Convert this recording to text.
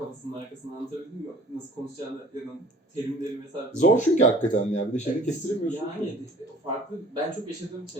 Kafasının arkasını anlatabildim mi? Nasıl konuşacağını ya da terimleri mesela. Zor çünkü hakikaten ya. Bir de şeyini kestiremiyorsun Yani farklı. Ben çok yaşadığım için.